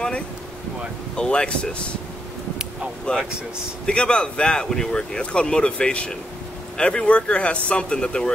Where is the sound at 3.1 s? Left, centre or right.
Centre.